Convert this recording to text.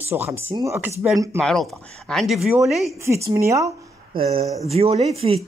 55، كتبان معروفة. عندي violet فيه 8، violet فيه.